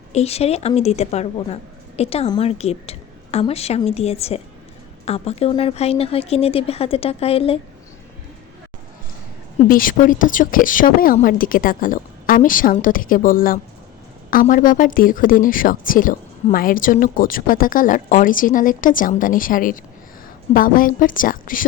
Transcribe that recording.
এই শাড়ি আমি দিতে পারবো না, এটা আমার গিফট, আমার স্বামী দিয়েছে। আপাকে ওনার ভাই না হয় কিনে দিবে হাতে টাকা এলে। বিস্ফোরিত চোখে সবাই আমার দিকে তাকালো। আমি শান্ত থেকে বললাম, আমার বাবার দীর্ঘদিনের শখ ছিল মায়ের জন্য কচুপাতা কালার অরিজিনাল একটা জামদানি শাড়ির। বাবা একবার চাকরি।